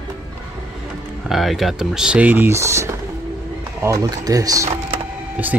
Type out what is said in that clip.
I got the Mercedes. Oh, look at this. This thing.